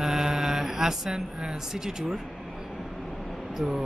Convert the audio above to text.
Essen city tour. তো।